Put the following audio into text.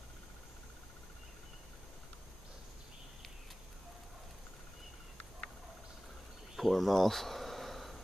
Poor mouse.